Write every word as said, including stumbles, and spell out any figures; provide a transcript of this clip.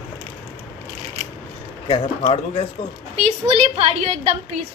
कैसा फाड़ दूं क्या इसको? पीसफुली फाड़ियो, एकदम पीस।